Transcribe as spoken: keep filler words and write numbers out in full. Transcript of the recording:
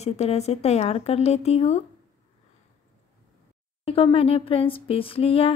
इसी तरह से तैयार कर लेती हूँ। को मैंने फ्रेंड्स पीस लिया।